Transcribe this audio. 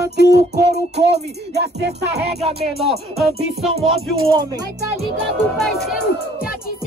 O couro come e a sexta regra menor, ambição move o homem. Mas tá ligado, parceiro, que aqui cê